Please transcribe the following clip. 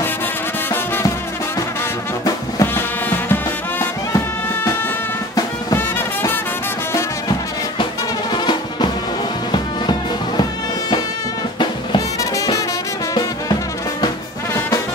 (no speech)